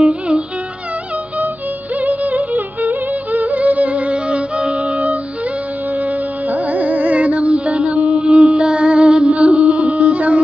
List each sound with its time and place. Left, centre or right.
2.0 s music: right